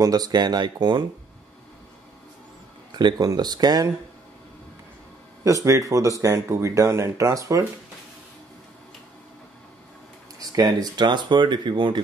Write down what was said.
On the scan icon, click on the scan. Just wait for the scan to be done and transferred. Scan is transferred. If you want, you